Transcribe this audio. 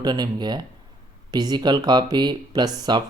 ನಿಮಗೆ physical copy plus soft.